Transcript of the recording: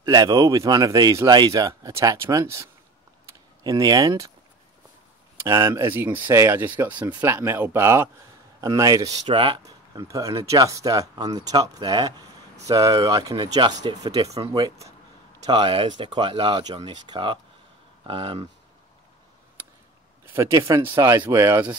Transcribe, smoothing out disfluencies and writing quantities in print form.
Level with one of these laser attachments in the end. As you can see, I just got some flat metal bar and made a strap and put an adjuster on the top there so I can adjust it for different width tires. They're quite large on this car. For different size wheels.